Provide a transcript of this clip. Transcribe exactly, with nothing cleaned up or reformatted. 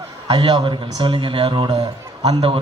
ஐயா அவர்கள் சிவலிங்க ஐயாரோட அந்த ஒரு.